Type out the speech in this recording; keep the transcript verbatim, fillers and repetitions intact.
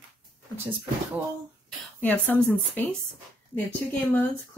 which is pretty cool. We have Sums in Space. They have two game modes.